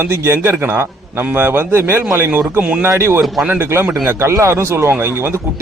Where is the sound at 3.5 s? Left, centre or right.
Right.